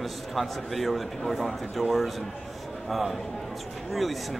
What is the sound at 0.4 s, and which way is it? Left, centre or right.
Speech, centre.